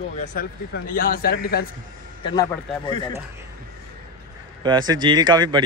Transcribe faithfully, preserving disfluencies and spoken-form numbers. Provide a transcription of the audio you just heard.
हो गया self defence. यहाँ सेल्फ डिफेंस करना पड़ता है बहुत ज़्यादा। वैसे झील काफ़ी बड़ी।